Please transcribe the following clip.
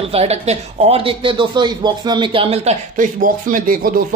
Side रखते हैं और देखते हैं दोस्तों इस बॉक्स में हमें क्या मिलता है। तो इस बॉक्स में देखो दोस्तों।